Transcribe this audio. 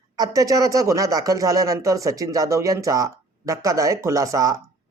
अत्याचाराचा गुन्हा दाखल झाल्यानंतर सचिन जाधव यांचा धक्कादायक खुलासा.